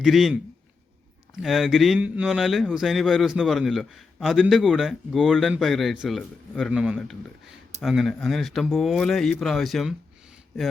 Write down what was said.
Green എന്ന് പറഞ്ഞാൽ ഹുസൈനി പൈറൂസ് എന്ന് പറഞ്ഞല്ലോ, അതിന്റെ കൂടെ ഗോൾഡൻ പൈറൈറ്റ്സ് ഉള്ളത് ഒരെണ്ണം വന്നിട്ടുണ്ട്. അങ്ങനെ ഇഷ്ടംപോലെ ഈ പ്രാവശ്യം.